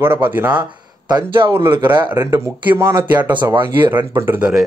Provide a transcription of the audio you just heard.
கூட பார்த்தீங்கன்னா தஞ்சாவூரில் இருக்கிற ரெண்டு முக்கியமான தியேட்டர்ஸை வாங்கி ரன் பண்ணிருந்தாரு.